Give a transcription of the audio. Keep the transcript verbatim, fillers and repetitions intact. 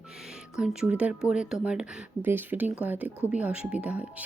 কারণ চুড়িদার পরে তোমার ব্রেস্ট ফিডিং করাতে খুবই অসুবিধা হয়।